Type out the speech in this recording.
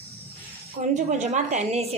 கொஞ்சம் கொஞ்சமாக தண்ணி.